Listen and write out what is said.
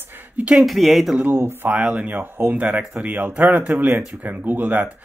You can create a little file in your home directory alternatively, and you can Google that.